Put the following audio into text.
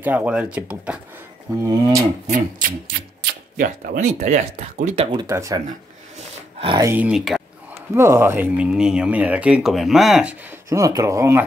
Cago en la leche puta. Ya está bonita, ya está. Curita, curita sana. Ay, mi Ay, mi niño, mira, ya quieren comer más. Son unas.